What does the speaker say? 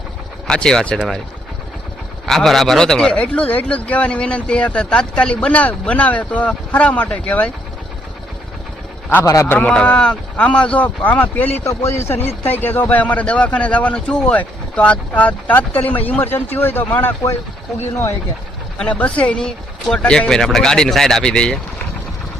સાચી વાત છે તમારી. આભાર, આભાર હો તમારો. એટલું જ કહેવાની વિનંતી છે, તાત્કાલિક બનાવે તો ખરા માટે કહેવાય. આભાર, આભાર મોટા ભાઈ. આમાં પેલી તો પોઝિશન એ જ થાય કે જો ભાઈ અમારે દવાખાને જવાનું શું હોય તો આ તાત્કાલિકમાં ઇમરજન્સી હોય તો માણસ કોઈ પૂગી ન હોય કે અને બસે નહીં 100%. એક મિનિટ, આપણે ગાડીની સાઈડ આપી દઈએ.